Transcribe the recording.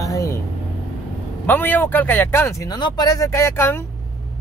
Ay. Vamos a ir a buscar el Cayacán. Si no nos parece el Cayacán,